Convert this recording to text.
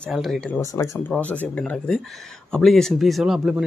Salary rate எவ்வளோ, selection process எப்படி நடக்குது, அப்ளிகேஷன் ஃபீஸ் எவ்வளோ, அப்ளை பண்ணி.